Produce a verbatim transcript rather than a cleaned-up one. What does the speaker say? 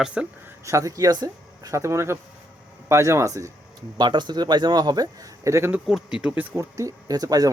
Tassel. সাথে কি আছে? সাথে মনে হয় একটা পায়জামা আছে, বাটার সিল্কের পায়জামা হবে। এটা কিন্তু কুর্তি, টু পিস কুর্তি, এটা হচ্ছে পায়জামা।